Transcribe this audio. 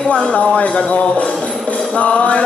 วันลอยกระทง ลอย